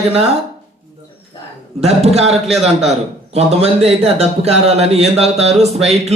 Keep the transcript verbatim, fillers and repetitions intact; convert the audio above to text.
తాగినా దప్పి కారట్లేదు అంటారు. కొంతమంది అయితే ఆ దప్పి కారాలని ఏం తాగుతారు? స్ప్రైట్లు.